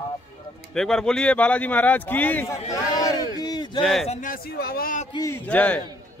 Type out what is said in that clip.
एक बार बोलिए बालाजी महाराज की जय, सन्यासी बाबा की जय।